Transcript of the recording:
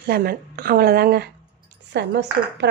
Lemon. அவ்வளோதாங்க, செம்ம சூப்பராக.